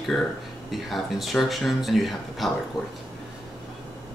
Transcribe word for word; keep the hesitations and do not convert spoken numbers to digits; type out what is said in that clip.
You have instructions and you have the power cord.